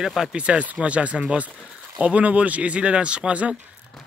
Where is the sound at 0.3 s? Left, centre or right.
Centre.